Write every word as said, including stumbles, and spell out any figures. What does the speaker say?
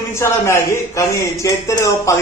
నిమిషాల మ్యాగీ, కానీ చేస్తే పది.